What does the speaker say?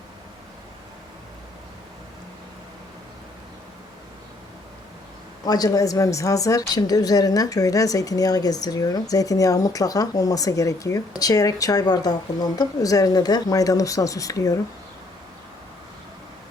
Acılı ezmemiz hazır. Şimdi üzerine şöyle zeytinyağı gezdiriyorum. Zeytinyağı mutlaka olması gerekiyor. Çeyrek çay bardağı kullandım. Üzerine de maydanozla süslüyorum.